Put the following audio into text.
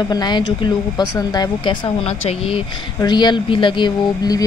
बनाएं जो कि लोगों को पसंद आए, वो कैसा होना चाहिए, रियल भी लगे, वो।